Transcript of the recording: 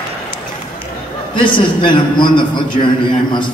This has been a wonderful journey, I must